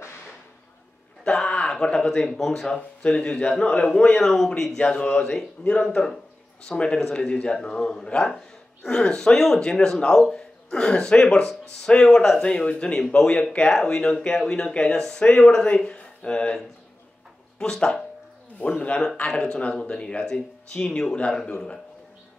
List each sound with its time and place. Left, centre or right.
1.5 s speech: centre
2.7 s a man's voice: left
12.4 s speech: left
13.0 s a man's voice: centre
13.3 s a man's voice: left
15.2 s a man's voice: left
21.5 s speech: left